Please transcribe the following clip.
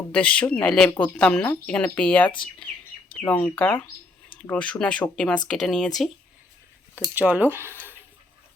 উদ্দেশ্য, নাইলে করতাম না। এখানে পেঁয়াজ, লঙ্কা, রসুন আর শুকটি মাছ কেটে নিয়েছি। তো চলো।